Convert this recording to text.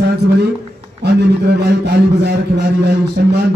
चाहन्छु भने अन्य मित्रहरूलाई ताली बजाएर खेलाडीलाई सम्मान।